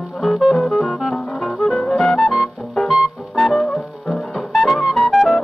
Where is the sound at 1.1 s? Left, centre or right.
Left.